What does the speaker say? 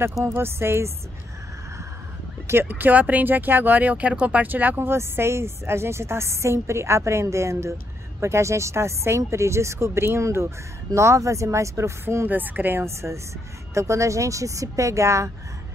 Com vocês, que eu aprendi aqui agora e eu quero compartilhar com vocês. A gente está sempre aprendendo, porque a gente está sempre descobrindo novas e mais profundas crenças. Então, quando a gente se pegar